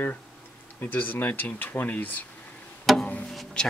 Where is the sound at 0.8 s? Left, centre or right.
Left.